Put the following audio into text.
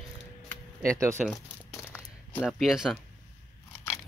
Esta es la pieza.